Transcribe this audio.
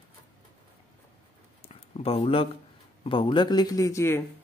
बहुलक, बहुलक लिख लीजिए।